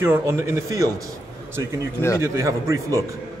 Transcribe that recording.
Here in the field, so you can immediately have a brief look.